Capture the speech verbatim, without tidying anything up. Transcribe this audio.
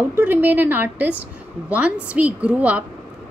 To remain an artist once we grow up.